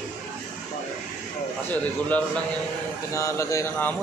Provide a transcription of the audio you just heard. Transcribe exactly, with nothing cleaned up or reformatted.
Kasi regular lang yung pinalagay ng amo.